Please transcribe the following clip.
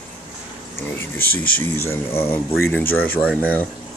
As you can see, she's in breeding dress right now.